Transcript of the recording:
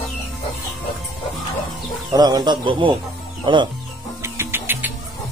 Ana ngentot mbokmu. Ana.